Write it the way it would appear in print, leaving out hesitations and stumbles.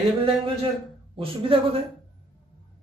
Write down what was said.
Level ল্যাঙ্গুয়েজের অসুবিধা কোথায়?